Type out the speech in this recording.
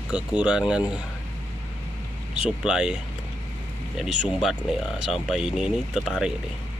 Kekurangan supply, jadi sumbat nih, sampai ini tertarik nih.